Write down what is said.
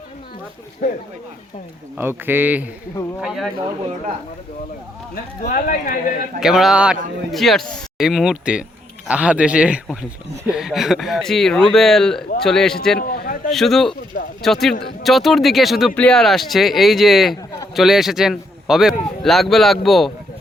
ওকে, camera, cheers. এই মুহূর্তে আহাদ এসে রুবেল চলে এসেছেন। শুধু চতুর্দিকে শুধু প্লেয়ার আসছে। এই যে চলে এসেছেন, হবে, লাগবে লাগবো।